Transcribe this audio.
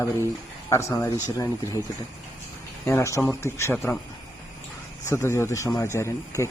എല്ലാവരെയും അർദ്ധനാരീശ്വരൻ അനുഗ്രഹിക്കട്ടെ. ഞാൻ അഷ്ടമൂർത്തി ക്ഷേത്രം സിദ്ധജ്യോതിഷമാചാര്യൻ കെ.